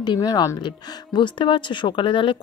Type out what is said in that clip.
ডিমের অমলেট। বুঝতে পারছো সকালে তাহলে।